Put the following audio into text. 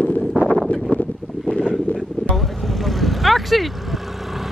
Actie!